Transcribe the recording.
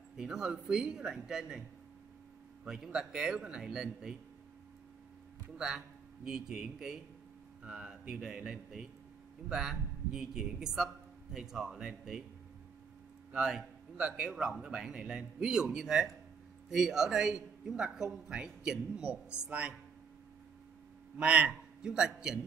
Thì nó hơi phí cái đoạn trên này. Vậy chúng ta kéo cái này lên tí, chúng ta di chuyển cái tiêu đề lên tí, chúng ta di chuyển cái subtitle lên tí, rồi chúng ta kéo rộng cái bảng này lên, ví dụ như thế. Thì ở đây chúng ta không phải chỉnh một slide mà chúng ta chỉnh.